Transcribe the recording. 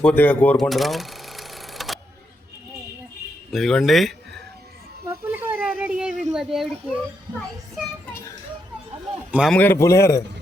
పూర్తిగా కోరుకుంటున్నాం. ఇదిగోండి. మా పులిహోర రెడీ అయిపోయింది మా దేవుడికి. మామగారు పులిహోర.